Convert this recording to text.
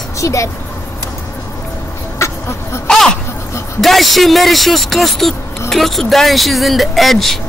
She dead. Ah! Guys, she made it. She was close to dying. She's in the edge.